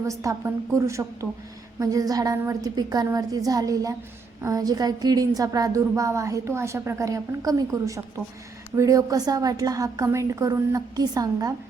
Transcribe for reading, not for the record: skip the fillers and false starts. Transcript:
व्यवस्थापन करू शकतो. म्हणजे झाडांवरती, पिकांवरती झालेल्या जे काही किडींचा प्रादुर्भाव आहे तो अशा प्रकारे आपण कमी करू शकतो. व्हिडिओ कसा वाटला हा कमेंट करून नक्की सांगा.